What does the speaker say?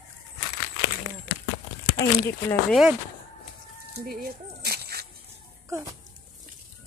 Ay, hindi pala red. Hindi ito.